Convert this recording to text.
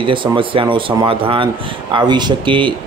સમસ્યાનો સમાધાન આવી શકે.